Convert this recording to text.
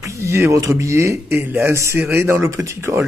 Pliez votre billet et l'insérez dans le petit col.